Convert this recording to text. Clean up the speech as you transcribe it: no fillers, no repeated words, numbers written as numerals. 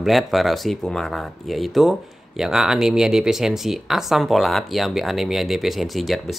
Tablet ferrosi fumarat, yaitu yang A anemia defisiensi asam folat, yang B anemia defisiensi zat besi.